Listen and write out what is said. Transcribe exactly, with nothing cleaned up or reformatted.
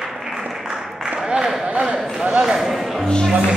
Hágale, hágale, hágale.